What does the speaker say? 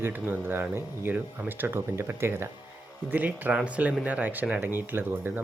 കിട്ടുന്നു എന്നതാണ് ഈ ഒരു അമിസ്റ്റർ ടോപ്പിന്റെ പ്രത്യേകത. ഇതിൽ ട്രാൻസ്ലെമിനാർ ആക്ഷൻ അടങ്ങിയിട്ടുള്ളത് കൊണ്ട്.